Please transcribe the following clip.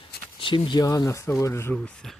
Чим я насолоджуся.